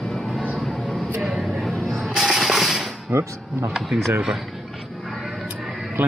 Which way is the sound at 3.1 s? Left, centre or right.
Right.